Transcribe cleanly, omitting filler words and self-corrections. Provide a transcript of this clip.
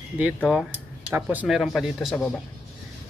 Dito, tapos meron pa dito sa baba.